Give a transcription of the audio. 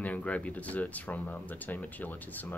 There and grab your desserts from the team at Gelatissimo.